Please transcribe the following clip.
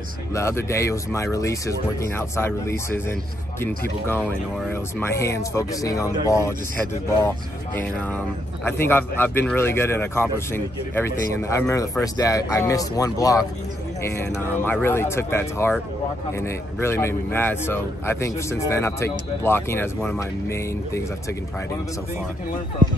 The other day it was my releases, working outside releases and getting people going, or it was my hands focusing on the ball, just head to the ball. And I think I've been really good at accomplishing everything. And I remember the first day I missed one block, and I really took that to heart, and it really made me mad. So I think since then I've taken blocking as one of my main things I've taken pride in so far.